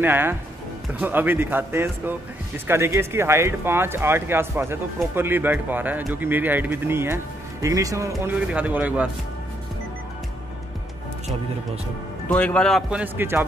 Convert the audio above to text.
आया तो अभी दिखाते हैं इसको। इसका देखिए, इसकी हाइट 5'8 के आसपास है, तो प्रॉपरली बैठ पा रहा है, जो कि मेरी हाइट भी इतनी है। इग्निशन ऑन करके दिखा दे बोलो एक बार। चाबी तेरे पास है। तो एक बार आपको ना इसकी चाबी।